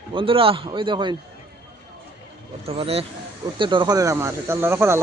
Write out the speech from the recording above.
বন্ধুরা, ওই দেখইন, বর্তমানে উঠতে ডর করের আমার, এটা লড় করা।